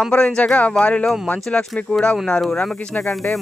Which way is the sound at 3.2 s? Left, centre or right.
Left.